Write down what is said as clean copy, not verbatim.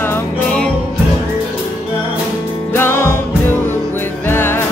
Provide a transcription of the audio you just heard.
Me. Don't do it without.